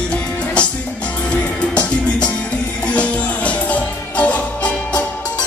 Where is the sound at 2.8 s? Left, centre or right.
Left.